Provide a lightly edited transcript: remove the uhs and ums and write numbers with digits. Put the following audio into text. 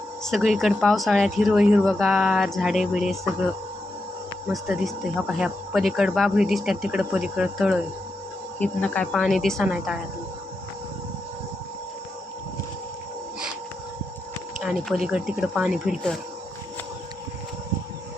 सगळीकडे पावसाळ्यात हिरवं हिरवंगार झाडे बिडे सगळं मस्त दिसतंय. हो का, ह्या पलीकड बाबळी दिसतात, तिकडं पलीकडं तळ आहे. इथनं काय पाणी दिसा नाही तळ्यातलं. आणि पलीकड तिकडं पाणी फिल्टर.